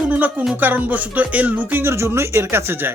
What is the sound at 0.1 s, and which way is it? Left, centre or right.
Speech, centre.